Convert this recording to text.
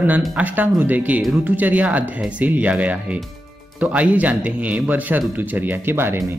वर्णन अष्टांग हृदय के ऋतुचर्या अध्याय से लिया गया है। तो आइए जानते हैं वर्षा ऋतुचर्या के बारे में।